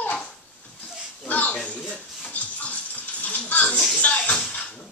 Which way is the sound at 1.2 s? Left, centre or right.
Left.